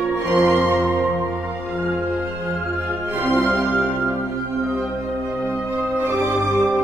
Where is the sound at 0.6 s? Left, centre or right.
Right.